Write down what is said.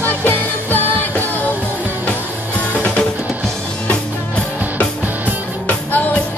Why can't I find a woman like that? I wish.